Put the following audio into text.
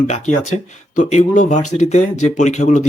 বাকি আছে। তো এগুলো ভার্সিটিতে যে পরীক্ষাগুলো।